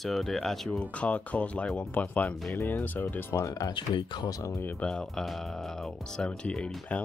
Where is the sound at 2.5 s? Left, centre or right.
Left.